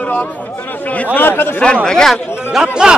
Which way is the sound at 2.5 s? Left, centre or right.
Centre.